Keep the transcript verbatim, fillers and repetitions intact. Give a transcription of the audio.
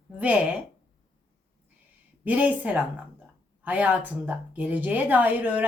Ve bireysel anlamda hayatında geleceğe dair öğren.